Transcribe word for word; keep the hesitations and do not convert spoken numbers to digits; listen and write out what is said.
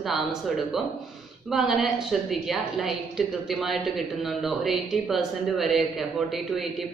താമസം എടുക്കും. അപ്പോൾ അങ്ങനെ ശ്രദ്ധിക്കുക, ലൈറ്റ് കൃത്യമായിട്ട് കിട്ടുന്നുണ്ടോ. ഒരു എയ്റ്റി പെർസെൻറ്റ് വരെയൊക്കെ, forty to eighty.